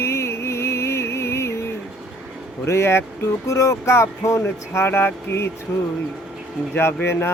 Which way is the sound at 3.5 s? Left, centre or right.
Left.